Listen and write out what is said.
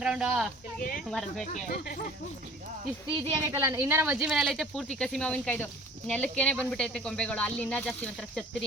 Round ಮರಬೇಕೆ ಇಷ್ಟು easy ಆಗೈತಲ್ಲ. ಇನ್ನ ನಮ್ಮ ಅಜ್ಜಿ ಮನೇಲಿ ಐತೆ ಪೂರ್ತಿ ಕಸಿ ಮಾವಿನಕಾಯ್ದು, ನೆಲಕ್ಕೇನೆ ಬಂದ್ಬಿಟ್ಟೈತೆ ಕೊಂಬೆಗಳು. ಅಲ್ಲಿ ಇನ್ನ ಜಾಸ್ತಿ ಒಂಥರ ಛತ್ರಿ.